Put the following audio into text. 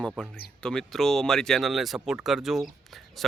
પણ નહીં. તો મિત્રો, અમારી ચેનલને સપોર્ટ કરજો.